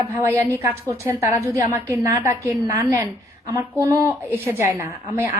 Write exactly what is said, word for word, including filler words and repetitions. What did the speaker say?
ভাওয়াইয়া নিয়ে কাজ করছেন, তারা যদি আমাকে না ডাকেন, না নেন, আমার কোনো এসে যায় না। আমি।